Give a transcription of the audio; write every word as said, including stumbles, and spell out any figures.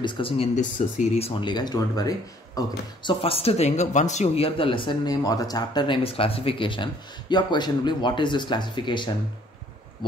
Discussing in this series only, guys, don't worry. Okay, so first thing, once you hear the lesson name or the chapter name is classification, your question will be, what is this classification?